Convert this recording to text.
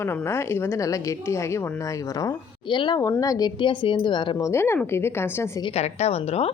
பண்ணோம்னா இது வந்து நல்லா கெட்டியாகி ஒன்றாகி வரும். எல்லாம் ஒன்றா கெட்டியாக சேர்ந்து வரும்போது நமக்கு இது கன்சிஸ்டன்சிக்கு கரெக்டாக வந்துடும்.